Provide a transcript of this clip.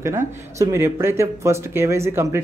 ఓకేనా? సో మీరు ఎప్పుడైతే first KYC complete